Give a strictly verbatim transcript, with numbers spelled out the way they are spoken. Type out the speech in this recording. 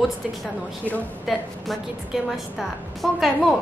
落ちてきたのを拾って巻きつけました。今回も。